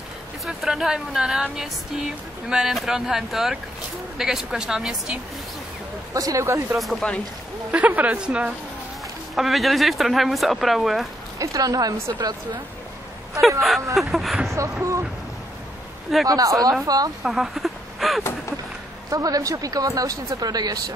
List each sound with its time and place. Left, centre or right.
0.5 s speech: centre
6.1 s speech: right
7.0 s speech: centre
7.7 s a woman's voice: right
9.3 s speech: centre
11.3 s speech: right
13.4 s speech: centre
14.5 s speech: right
16.3 s speech: right
17.2 s a sound: centre
19.0 s speech: right